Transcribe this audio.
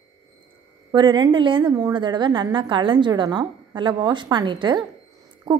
ஒரு 2லேருந்து 3 தடவை நல்லா களைஞ்சிடணும். நல்லா வாஷ் பண்ணிவிட்டு.